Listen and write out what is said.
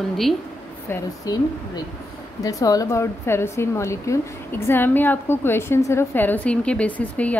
On the ferrocene ring. That's all about ferrocene molecule. Exam में आपको question सिर्फ ferrocene के बेसिस पे ही।